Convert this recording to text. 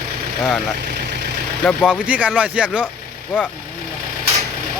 เออละ แล้วบอกวิธีการลอยเสียกด้วยว่า